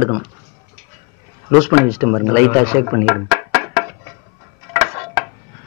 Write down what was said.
எடுக்கணும். லூஸ் பண்ணி வச்சுட்டு பாருங்க, லைட்டாக ஷேக் பண்ணிடுங்க.